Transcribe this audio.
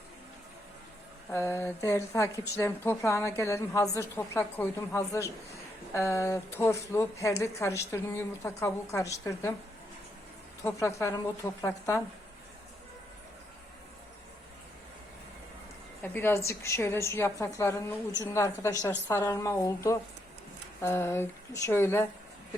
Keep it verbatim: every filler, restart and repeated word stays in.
Ee, değerli takipçilerim, toprağına gelelim. Hazır toprak koydum. Hazır e, torflu perlit karıştırdım. Yumurta kabuğu karıştırdım. Topraklarım o topraktan. Birazcık şöyle şu yapraklarının ucunda arkadaşlar sararma oldu. Ee, şöyle.